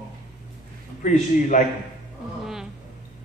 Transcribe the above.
I'm pretty sure you like them.